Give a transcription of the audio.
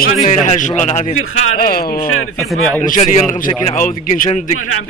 Lḥaǧ, wallah lɛaḍim. Lǧaliya-nneɣ msakin ɛawed ggin can deg.